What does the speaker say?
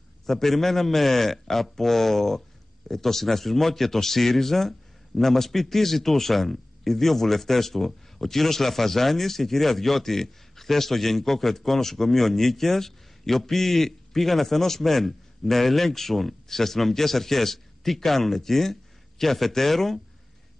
Θα περιμέναμε από το Συνασπισμό και το ΣΥΡΙΖΑ να μας πει τι ζητούσαν οι δύο βουλευτές του, ο κύριος Λαφαζάνης και η κυρία Διώτη, χθες στο Γενικό Κρατικό Νοσοκομείο Νίκαιας, οι οποίοι πήγαν αφενός μεν να ελέγξουν τις αστυνομικές αρχές τι κάνουν εκεί και αφετέρου.